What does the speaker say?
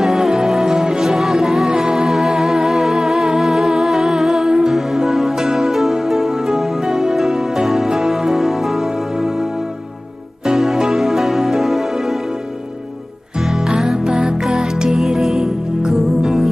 Berjalan. Apakah diriku